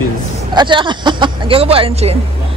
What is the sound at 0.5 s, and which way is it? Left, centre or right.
Speech, centre.